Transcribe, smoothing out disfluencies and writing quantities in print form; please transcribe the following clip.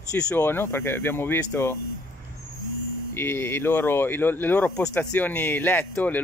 Ci sono, perché abbiamo visto le loro postazioni letto, le